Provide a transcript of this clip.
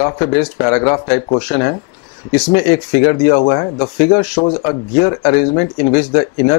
Graph पे based paragraph type question है। इसमें एक फिगर दिया हुआ है। The figure shows a gear arrangement in which the inner